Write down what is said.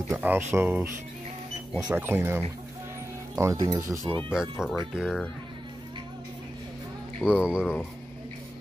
The outsoles, once I clean them, only thing is this little back part right there. Little.